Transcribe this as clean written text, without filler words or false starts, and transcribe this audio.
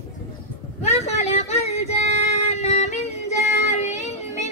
وخلق الجان من جار.